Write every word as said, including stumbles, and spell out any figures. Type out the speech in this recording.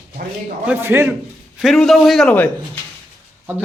ভাই ফের ফের উদাও হয়ে গেল ভাই।